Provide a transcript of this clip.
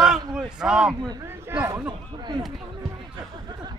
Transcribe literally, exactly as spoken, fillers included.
Sangue, sangue. No, no.